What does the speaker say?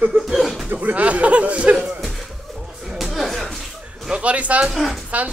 残り30。